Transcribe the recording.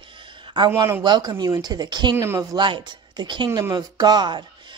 I want to welcome you into the kingdom of light, the kingdom of God.